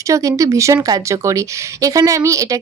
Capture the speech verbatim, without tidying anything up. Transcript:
কিন্তু ভীষণ কার্যকরী। এখানে আমি এটা।